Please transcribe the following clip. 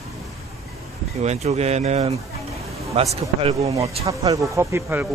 이 왼쪽에는 마스크 팔고 뭐 차 팔고 커피 팔고.